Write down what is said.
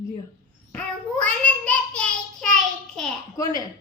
લ્યો. અને હું આને દેતી આખે આખે. કોને?